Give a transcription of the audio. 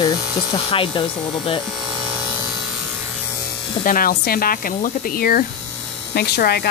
Just to hide those a little bit. But then I'll stand back and look at the ear, make sure I got